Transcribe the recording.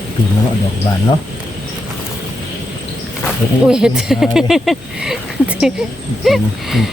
ตูมเนาะดอกบานเนาะ อุ้ย จุ่ม